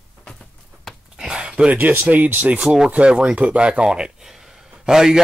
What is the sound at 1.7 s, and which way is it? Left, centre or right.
Speech, right.